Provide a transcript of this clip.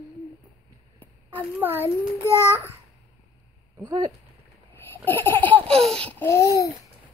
Amanda. What?